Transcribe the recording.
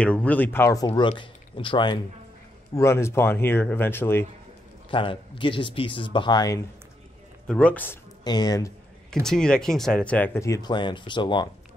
Get a really powerful rook and try and run his pawn here eventually, kind of get his pieces behind the rooks and continue that kingside attack that he had planned for so long.